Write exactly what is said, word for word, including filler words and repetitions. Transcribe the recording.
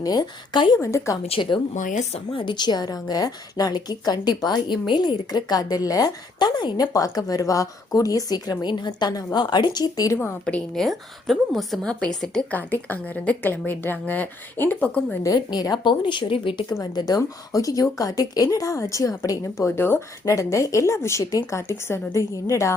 கையை வந்து காமிச்சதும் மாயா செம அதிர்ச்சி ஆறாங்க. நாளைக்கு கண்டிப்பா என் மேல இருக்கிற காதல்ல தனா என்ன பார்க்க வருவா, கூடிய சீக்கிரமே நான் தனாவா அடிச்சு தீருவான் அப்படின்னு ரொம்ப மோசமா பேசிட்டு கார்த்திக் அங்கிருந்து கிளம்பிடுறாங்க. இந்த பக்கம் வந்து நேரா புவனேஸ்வரி வீட்டுக்கு வந்ததும் ஐயோ கார்த்திக் என்னடா ஆச்சு அப்படின்னு போதும் நடந்த எல்லா விஷயத்தையும் கார்த்திக் சொன்னது, என்னடா.